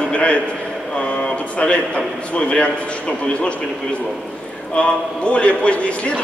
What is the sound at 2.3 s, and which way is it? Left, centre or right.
Speech, left.